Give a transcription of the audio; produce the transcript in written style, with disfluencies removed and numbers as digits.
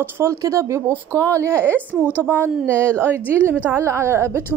أطفال كده بيبقوا في قاعة ليها اسم، وطبعا ال ID اللي متعلق على رقبتهم.